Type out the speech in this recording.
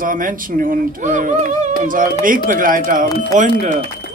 Menschen und unserer Wegbegleiter und Freunde.